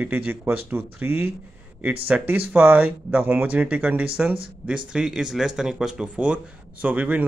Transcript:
It is equals to 3. It satisfies the homogeneity conditions. This 3 is less than equals to 4. So we will